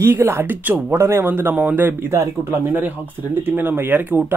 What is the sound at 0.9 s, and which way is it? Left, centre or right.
Speech, right.